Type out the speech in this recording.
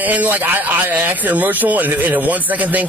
And like, I acted emotional in a 1 second thing.